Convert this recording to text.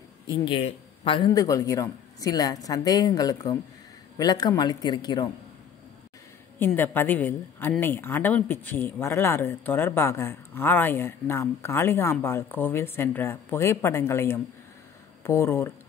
இங்கே பகிர்ந்து கொள்கிறோம். சில சந்தேகங்களுக்கும் விளக்கம் அளித்திருக்கிறோம். இந்த பதிவில் அன்னை ஆண்டவன் பிச்சி வரலாறு தொடர்பாக ஆராய நாம் காளிகாம்பாள் கோவில் சென்ற புகைப்படங்களையும் போரூர்.